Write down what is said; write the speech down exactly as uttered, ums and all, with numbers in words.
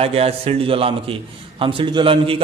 गया है शील्ड ज्वालामुखी। हम शील्ड ज्वालामुखी का।